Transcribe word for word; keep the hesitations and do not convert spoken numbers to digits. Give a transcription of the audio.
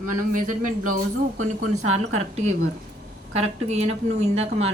మనం measurement blouse కొన్ని కొన్నిసార్లు కరెక్ట్గా ఇవ్వరు. కరెక్ట్గా ఇవ్వనప్పుడు నువ్వు ఇందాక.